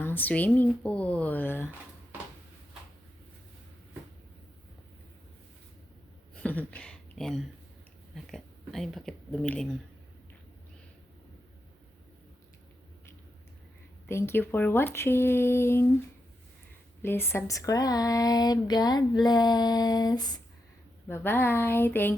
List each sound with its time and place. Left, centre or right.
0.0 s speech: centre
6.3 s a sound: centre
8.1 s speech: centre
14.1 s speech: centre
17.0 s speech: centre